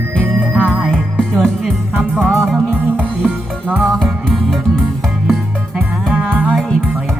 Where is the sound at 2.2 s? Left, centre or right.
Centre.